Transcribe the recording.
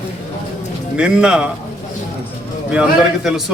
నిన్న మీ అందరికీ తెలుసు.